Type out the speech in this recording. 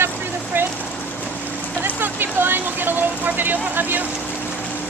Up through the fridge. So this will keep going. We'll get a little bit more video of you.